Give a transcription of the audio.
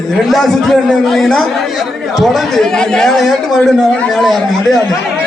ரெண்டாவது சுற்றுல என்ன பண்ணீங்கன்னா தொடர்ந்து மேலே ஏட்டு மறுபடியும் மேலே ஏறணும். அதே ஆள்.